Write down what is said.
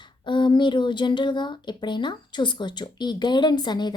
మీరు జనరల్గా ఎప్పుడైనా చూసుకోవచ్చు. ఈ గైడెన్స్ అనేది.